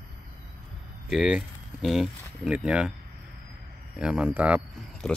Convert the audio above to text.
Oke, ini unitnya ya, mantap. Terus.